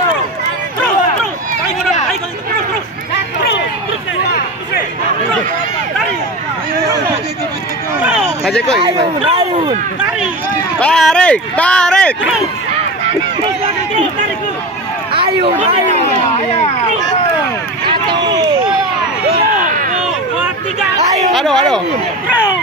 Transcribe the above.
Terus, terus. Ayo, terus, terus. Terus, terus, terus, terus. Tarik. Pak Jeko ini, Pak. Tarik. Tarik, tarik. Terus. Terus, belakang, terus, tarik, terus. Ayo, ayo. Satu, dua, tiga. Aduh, aduh. Terus.